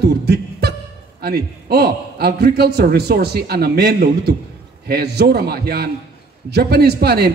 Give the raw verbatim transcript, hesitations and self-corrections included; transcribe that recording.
Tur dik tak ani. Oh, agriculture resource hi ana men lo lutuk he Zorama hian. Japanese pa nen.